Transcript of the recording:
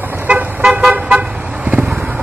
(no speech)